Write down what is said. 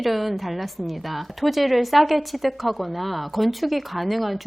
은 달랐습니다. 토지를 싸게 취득하거나 건축이 가능한